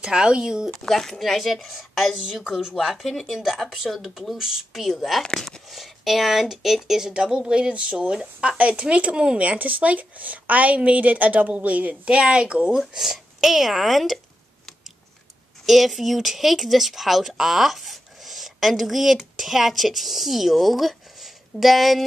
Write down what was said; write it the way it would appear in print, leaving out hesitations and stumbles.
Tell, you recognize it as Zuko's weapon in the episode The Blue Spirit. And it is a double-bladed sword. To make it more mantis-like, I made it a double-bladed dagger. And if you take this part off and reattach it here, then